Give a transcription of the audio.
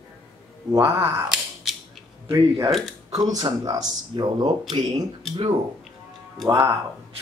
Wow! Bigger, cool sunglass, yellow, pink, blue. Wow!